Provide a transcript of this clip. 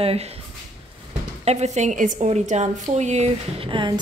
Everything is already done for you, and